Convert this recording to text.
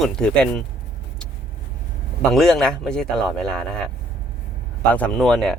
ถือเป็น บางเรื่องนะ ไม่ใช่ตลอดเวลานะฮะ บางสำนวนเนี่ย